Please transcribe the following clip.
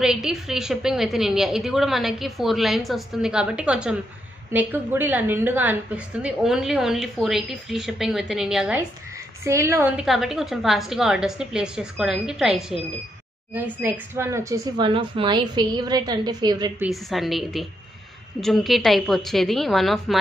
480, free shipping within India. ఇది కూడా మనకి 4 లైన్స్ వస్తుంది కాబట్టి కొంచెం నెక్ కూడా ఇలా నిండుగా అనిపిస్తుంది. Only 480, free shipping within India guys. సేల్లో ఉంది కాబట్టి కొంచెం ఫాస్ట్గా ఆర్డర్స్ని ప్లేస్ చేసుకోవడానికి ట్రై చేయండి guys. Next one వచ్చేసి one of my favourite అంటే ఫేవరెట్ పీసెస్ అండి. ఇది జుమ్కీ టైప్ వచ్చేది, one of my.